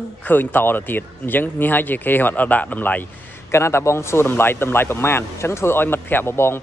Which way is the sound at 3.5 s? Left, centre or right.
Left.